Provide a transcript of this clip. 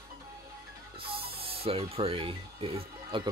So pretty. It is, I got.